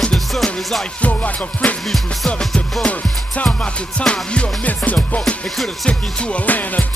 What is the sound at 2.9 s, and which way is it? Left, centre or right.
Music, left.